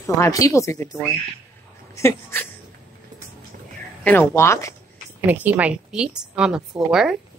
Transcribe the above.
A lot of people through the door. I'm gonna walk. I'm gonna keep my feet on the floor.